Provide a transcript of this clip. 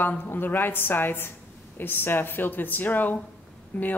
On the right side is filled with 0 mil.